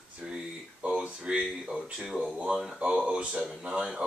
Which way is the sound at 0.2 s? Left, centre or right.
Centre.